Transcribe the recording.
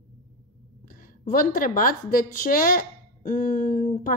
Vă întrebați de ce.